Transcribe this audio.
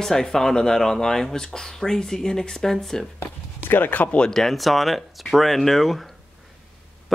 I found on that online was crazy inexpensive. It's got a couple of dents on it. It's brand new.